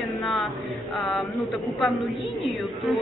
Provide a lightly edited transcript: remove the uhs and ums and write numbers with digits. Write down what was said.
На ну, таку певну лінію, то